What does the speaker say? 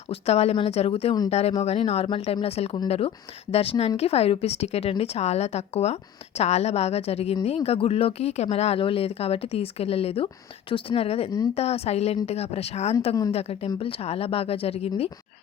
ఉత్సవాలు ఏమైనా జరిగితే ఉంటారేమో కానీ నార్మల్ టైంలో అసలు ఉండరు. దర్శనానికి 5 రూపీస్ టికెట్ అండి, చాలా తక్కువ. చాలా బాగా జరిగింది. ఇంకా గుడిలోకి కెమెరా అలో లేదు కాబట్టి తీసుకెళ్ళలేదు. చూస్తున్నారు కదా ఎంత సైలెంట్గా ప్రశాంతంగా ఉంది అక్కడ టెంపుల్. చాలా బాగా జరిగింది.